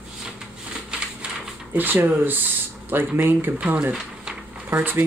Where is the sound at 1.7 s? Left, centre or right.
Right.